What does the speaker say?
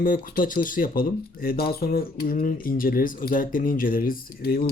Böyle kutu açılışı yapalım. Daha sonra ürünü inceleriz, özelliklerini inceleriz.